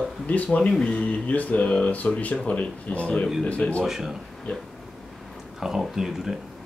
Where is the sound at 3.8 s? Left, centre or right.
Centre.